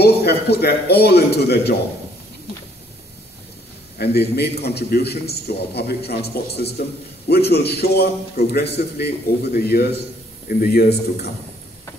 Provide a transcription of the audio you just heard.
Both have put their all into their job. And they've made contributions to our public transport system, which will show up progressively over the years, in the years to come.